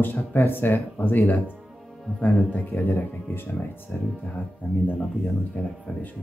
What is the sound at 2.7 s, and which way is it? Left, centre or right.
Speech, left.